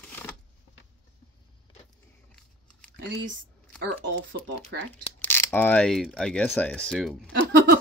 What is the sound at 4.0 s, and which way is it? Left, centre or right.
Speech, right.